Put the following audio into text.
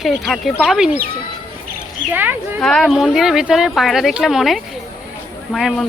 থাকে, পাবি নিশ্চয়। হ্যাঁ, মন্দিরের ভিতরে পায়রা দেখলাম অনেক, মায়ের মন্দির।